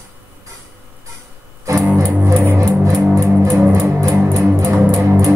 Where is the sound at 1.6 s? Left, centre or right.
Right.